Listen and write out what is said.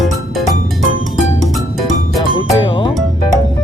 자, 볼게요.